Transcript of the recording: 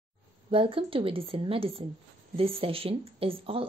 Welcome to Vidicine Medicine. This session is all